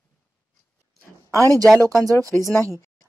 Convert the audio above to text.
आणि ज्या लोकांजवळ फ्रीज नाही.